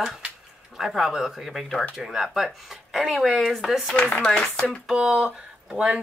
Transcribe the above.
I probably look like a big dork doing that. But anyways, this was my simple blend.